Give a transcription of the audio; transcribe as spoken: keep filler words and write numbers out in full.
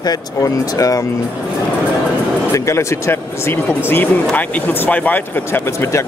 Pad und ähm, den Galaxy Tab sieben Punkt sieben eigentlich nur zwei weitere Tablets mit der